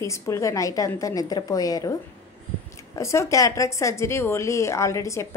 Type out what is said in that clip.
పీస్ఫుల్గా నైట్ అంతా నిద్రపోయారు. So cataract surgery only already చెప్పాను.